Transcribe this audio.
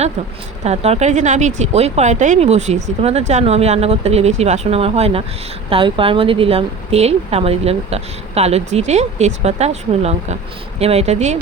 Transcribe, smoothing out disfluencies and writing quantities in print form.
তো তা তরকারি যে নামিয়েছি ওই কড়াইটাই আমি বসিয়েছি। তোমরা তো জানো আমি রান্না করতে গেলে বেশি বাসন আমার হয় না। তা ওই কড়াইয়ের মধ্যে দিলাম তেল, তার মধ্যে দিলাম কালো জিরে, তেজপাতা, শুকনো লঙ্কা। এবার এটা দিয়ে।